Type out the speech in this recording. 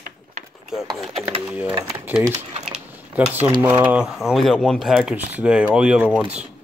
Put that back in the case. Got some, I only got one package today. All the other ones.